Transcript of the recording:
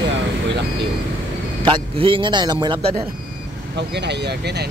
15 triệu. Cả riêng cái này là 15 tấn hết. Không, cái này.